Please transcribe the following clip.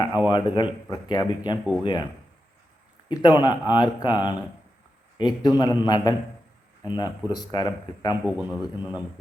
അവാർഡുകൾ പ്രഖ്യാപിക്കാൻ പോവുകയാണ്. ഇത്തവണ ആർക്കാണ് ഏറ്റവും നല്ല നടൻ എന്ന പുരസ്കാരം കിട്ടാൻ പോകുന്നത് എന്ന് നമുക്ക്.